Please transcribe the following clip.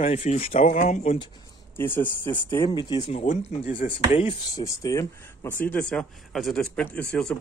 Viel Stauraum und dieses System mit diesen Runden, dieses Wave-System, man sieht es ja, also das Bett ist hier so.